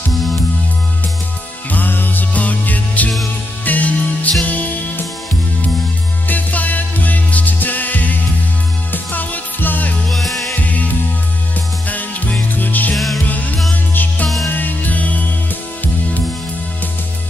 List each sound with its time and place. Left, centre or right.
1.7 s music: left
6.2 s music: left
10.0 s music: centre
10.5 s music: left
11.9 s music: left
12.9 s music: centre
13.3 s music: left